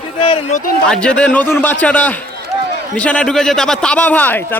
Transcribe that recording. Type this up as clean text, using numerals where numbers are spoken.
আর যেতে নতুন বাচ্চাটা নিশানায় ঢুকেছে, তারপর তাবা ভাই।